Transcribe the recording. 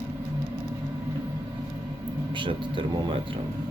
Przed termometrem.